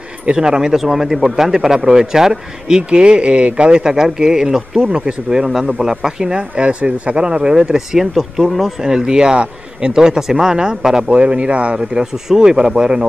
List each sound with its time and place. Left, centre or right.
0.2 s a man's voice: right
2.9 s a man's voice: right
7.5 s a man's voice: centre
8.1 s speech: centre
8.8 s a man's voice: centre
11.1 s speech: right
11.9 s a man's voice: centre